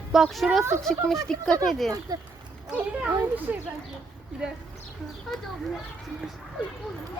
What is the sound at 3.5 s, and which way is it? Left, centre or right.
Speech, centre.